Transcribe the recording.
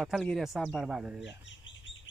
पत्थर गिरे सब बर्बाद हो जाएगा।